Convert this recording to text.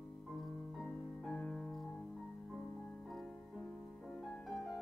(no speech)